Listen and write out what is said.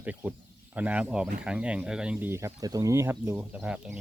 ไปขุดเอาน้ำออกมันขังแอ่งก็ยังดีครับ แต่ตรงนี้ครับดูสภาพตรงนี้